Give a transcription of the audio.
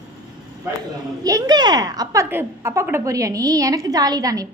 எங்க அப்பாக்கு அப்பா கூட போறியா நீ? எனக்கு ஜாலி தானே.